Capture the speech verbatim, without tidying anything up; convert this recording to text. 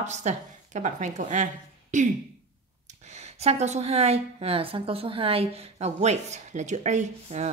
Lobster. Các bạn khoanh câu A. Sang câu số hai, à, sang câu số hai, uh, wait là chữ A. À,